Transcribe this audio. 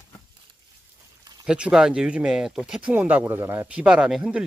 배추가 이제 요즘에 또 태풍 온다고 그러잖아요. 비바람에 흔들리.